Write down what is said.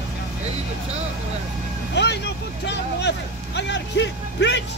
Ain't even child molesting. I ain't no fucking child molester. I got a kid, bitch.